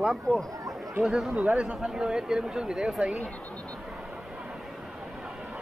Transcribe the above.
Guampo, todos esos lugares ha salido él, tiene muchos videos ahí.